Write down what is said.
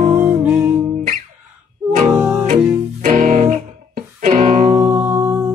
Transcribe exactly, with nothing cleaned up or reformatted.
Morning, what if I fall?